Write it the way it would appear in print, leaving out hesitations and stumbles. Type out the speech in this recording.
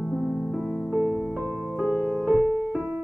(no speech)